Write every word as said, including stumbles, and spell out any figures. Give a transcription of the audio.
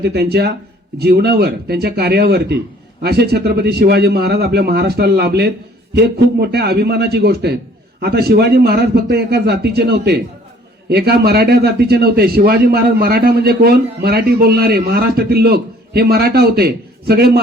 ते त्यांच्या जीवनावर, त्यांच्या कार्यावरती. असे छत्रपती शिवाजी महाराज आपल्या महाराष्ट्राला लाभलेत, हे खूप मोठ्या अभिमानाची गोष्ट आहे. आता शिवाजी महाराज फक्त एका जातीचे नव्हते, एका मराठा जातीचे नव्हते. शिवाजी महाराज मराठा म्हणजे कोण? मराठी बोलणारे महाराष्ट्रातील लोक हे मराठा होते सगळे.